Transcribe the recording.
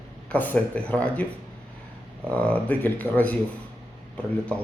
Касети градів. Декілька разів прилітало.